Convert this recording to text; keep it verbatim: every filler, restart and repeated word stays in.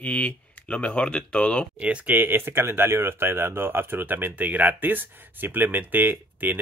Y lo mejor de todo es que este calendario lo está dando absolutamente gratis. Simplemente tiene